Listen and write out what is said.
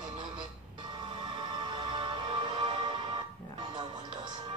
They know me. Yeah. No one does.